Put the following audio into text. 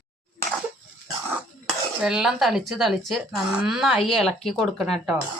വെള്ളം തളിച്ച് തളിച്ച് നന്നായി ഇളക്കി കൊടുക്കണം കേട്ടോ.